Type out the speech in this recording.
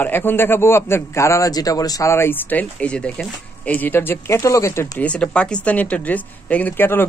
আর এখন দেখাবো আপনার গারারা, যেটা বলে সারারা স্টাইল। এই যে দেখেন, এই যে এটার যে ক্যাটালগ একটা ড্রেস, এটা পাকিস্তানি একটা ড্রেস, এটা কিন্তু ক্যাটালগ।